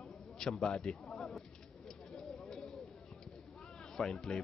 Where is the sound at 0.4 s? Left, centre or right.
Centre.